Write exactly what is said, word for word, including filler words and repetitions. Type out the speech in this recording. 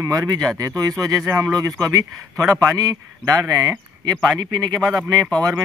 मर भी जाते हैं। तो इस वजह से हम लोग इसको अभी थोड़ा पानी डाल रहे हैं। ये पानी पीने के बाद अपने पावर में।